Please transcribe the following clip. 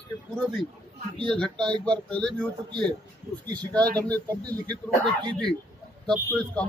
के पूर्व भी, क्योंकि ये घटना एक बार पहले भी हो चुकी है, उसकी शिकायत हमने तब भी लिखित रूप में की थी, तब तो इस।